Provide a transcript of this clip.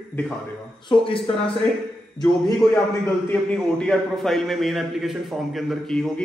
दिखा देगा। सो इस तरह से जो भी कोई आपने गलती अपनी OTR profile में main application form के अंदर की होगी।